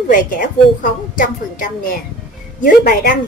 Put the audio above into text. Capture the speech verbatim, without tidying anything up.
Về kẻ vu khống trăm phần trăm nè. Dưới bài đăng.